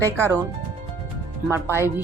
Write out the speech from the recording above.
কারণ আমার পায়ে।